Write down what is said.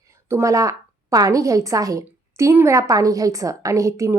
तुम्हाला पाणी घ्यायचं आहे, 3 वेळा पाणी घ्यायचं आणि हे 3